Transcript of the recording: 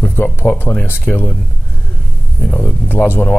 We've got plenty of skill, and you know the lads want to